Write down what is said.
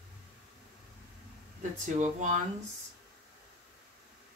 The Two of Wands.